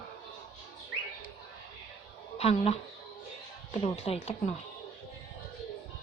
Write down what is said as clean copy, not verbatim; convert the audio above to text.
พังเนาะ กระโดดใส่สักหน่อย